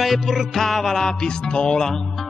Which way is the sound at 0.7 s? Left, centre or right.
Centre.